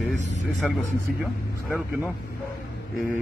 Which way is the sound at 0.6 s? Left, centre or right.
Centre.